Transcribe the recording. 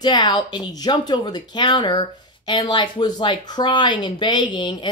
Out and he jumped over the counter and like was like crying and begging.